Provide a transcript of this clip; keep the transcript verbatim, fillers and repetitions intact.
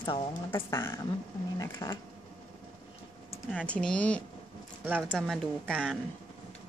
สอง แล้วก็สามอันนี้นะคะ ทีนี้ เราจะมาดูการ